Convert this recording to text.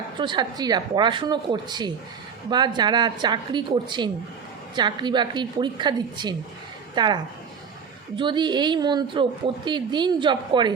ছাত্রছাত্রীরা পড়াশুনো করছে বা যারা চাকরি করছেন, চাকরি বাকরির পরীক্ষা দিচ্ছেন, তারা যদি এই মন্ত্র প্রতিদিন জপ করেন।